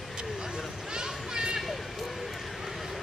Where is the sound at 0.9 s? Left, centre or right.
Right.